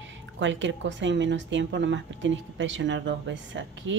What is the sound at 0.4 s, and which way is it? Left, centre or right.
Speech, right.